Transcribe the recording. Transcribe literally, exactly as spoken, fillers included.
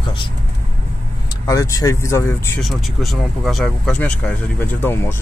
Łukasz. Ale dzisiaj, widzowie, w dzisiejszym odcinku jeszcze wam pokażę, jak Łukasz mieszka, jeżeli będzie w domu może.